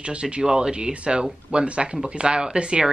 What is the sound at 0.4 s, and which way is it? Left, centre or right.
Speech, right.